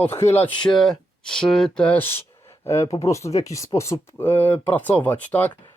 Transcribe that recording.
Odchylać się, czy też po prostu w jakiś sposób pracować, tak?